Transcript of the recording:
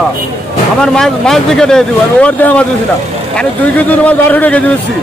আমার মাছ মাছ দেখে দিয়ে দিব, আমি ওর দেহা মাছ দিচ্ছি না। আমি 2 কেজির মাছ 1200 টাকা কেজি বেচছি।